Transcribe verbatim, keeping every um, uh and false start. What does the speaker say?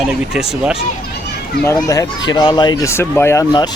Vitesi var. Bunların da hep kiralayıcısı bayanlar.